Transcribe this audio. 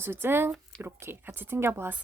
영수증 이렇게 같이 챙겨보았습니다.